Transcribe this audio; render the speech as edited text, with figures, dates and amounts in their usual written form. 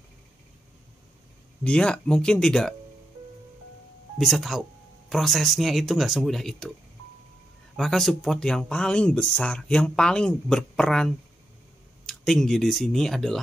Dia mungkin tidak bisa tahu prosesnya itu nggak semudah itu. Maka support yang paling besar, yang paling berperan tinggi di sini adalah